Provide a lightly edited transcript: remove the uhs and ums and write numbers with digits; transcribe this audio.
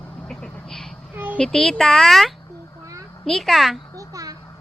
Hi, Tita Nika. Nika.